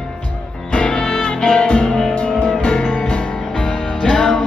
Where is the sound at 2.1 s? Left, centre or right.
Left.